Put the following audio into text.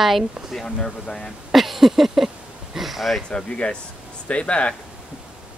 See how nervous I am? Alright, so if you guys stay back.